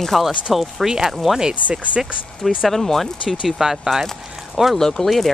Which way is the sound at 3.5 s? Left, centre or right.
Centre.